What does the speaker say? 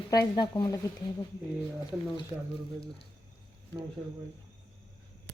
Price दाखव मला, किती आहे बघ. हे असं 900 1000 रुपयाचं, 900 रुपयाचं.